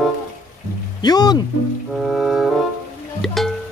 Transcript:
Yun!